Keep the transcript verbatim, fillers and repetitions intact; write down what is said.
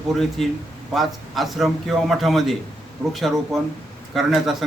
येथील पाच आश्रम किंवा मठामध्ये वृक्षारोपण करण्याचा.